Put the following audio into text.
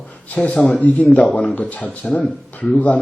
세상을 이긴다고 하는 것 자체는 불가능.